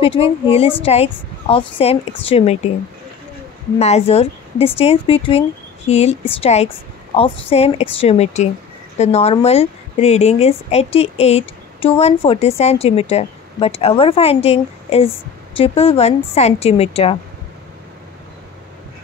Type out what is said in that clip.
Between heel strikes of same extremity. Measure distance between heel strikes of same extremity. The normal reading is 88 to 140 cm, but our finding is 111 cm.